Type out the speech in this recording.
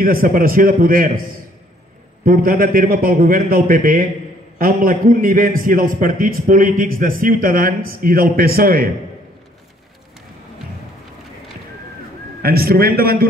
De separació de poders, portada a terme pel govern del PP amb la connivència dels partits polítics de Ciutadans i del PSOE. Ens trobem davant d'un